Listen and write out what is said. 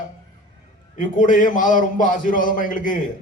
இது கூடயே மாதா ரொம்ப ஆசீர்வாதமாக எங்களுக்கு.